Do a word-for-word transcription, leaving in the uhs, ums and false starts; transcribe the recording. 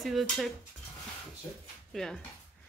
See the check? The check? Yeah.